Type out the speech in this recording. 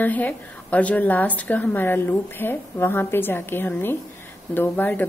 है और जो लास्ट का हमारा लूप है वहां पे जाके हमने दो बार।